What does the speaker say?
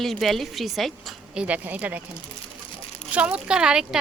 42 free size. এই দেখেন, এটা দেখেন চমৎকার আরেকটা।